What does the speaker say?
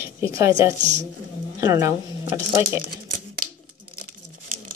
because that's, I don't know, I just like it.